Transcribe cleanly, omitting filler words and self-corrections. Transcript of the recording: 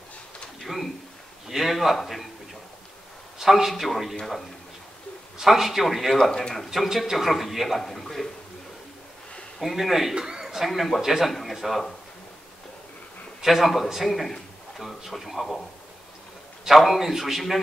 이건 이해가 안 되는 거죠. 상식적으로 이해가 안 되는 거죠. 상식적으로 이해가 안 되면 정책적으로도 이해가 안 되는 거예요. 국민의 생명과 재산 중에서 재산보다 생명이 더 소중하고 자국민 수십 명.